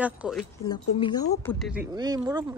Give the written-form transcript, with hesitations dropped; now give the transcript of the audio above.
Ako, eh, naku, mingaw po diri. Uy, mura.